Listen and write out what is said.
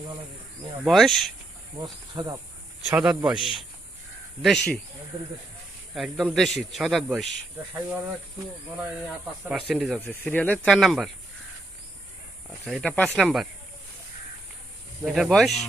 বয়স? 6 দাঁত। 6 দাঁত বয়স, দেশি? একদম দেশি। একদম দেশি, 6 দাঁত বয়স। পার্সেন্টেজ আছে। সিরিয়ালের 4 নাম্বার। আচ্ছা, এটা 5 নাম্বার। এটার বয়স?